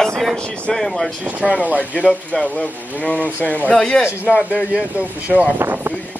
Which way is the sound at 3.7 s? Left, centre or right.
Centre.